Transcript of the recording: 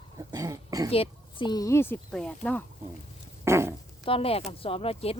7 4 28เนาะ ตอนแรกกันสอบละเจ็ด